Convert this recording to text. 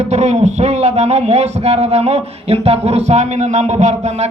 ಇವ್ ಸುಳ್ಳದನೋ ಮೋಸಗಾರದನೋ, ಇಂಥ ಗುರುಸ್ವಾಮಿನ ನಂಬಬಾರ್ದನ್ನ.